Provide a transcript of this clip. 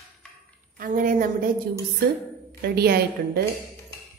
അങ്ങനെ നമ്മുടെ ജ്യൂസ് റെഡിയായിട്ടുണ്ട്.